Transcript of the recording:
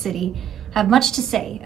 City have much to say.